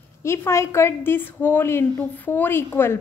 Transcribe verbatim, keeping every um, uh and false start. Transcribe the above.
If I cut this whole into four equal.